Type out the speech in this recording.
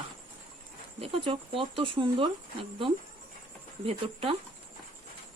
দেখেছো কত সুন্দর একদম ভেতরটা।